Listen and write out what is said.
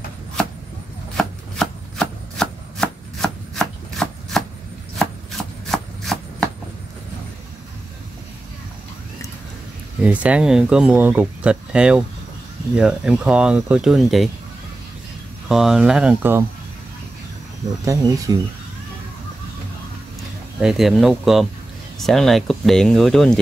Thì sáng em có mua cục thịt heo, giờ em kho cô chú anh chị, kho lát ăn cơm rồi cái nghỉ chiều. Đây thì em nấu cơm. Sáng nay cúp điện của chú anh chị.